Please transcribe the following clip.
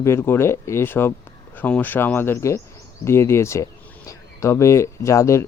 বের করে এসব সমস্যা আমাদেরকে দিয়ে দিয়েছে। তবে যাদের।